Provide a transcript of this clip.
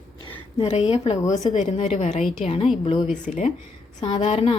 നിറയെ ഫ്ലവേഴ്സ് തരുന്ന ഒരു വെറൈറ്റിയാണ് ഈ ബ്ലൂ വിസിൽ. സാധാരണ.